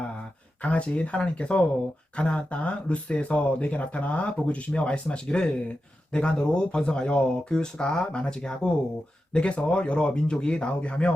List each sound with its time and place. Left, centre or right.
0.6 s speech: left